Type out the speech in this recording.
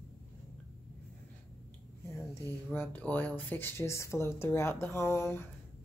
And the rubbed oil fixtures flow throughout the home.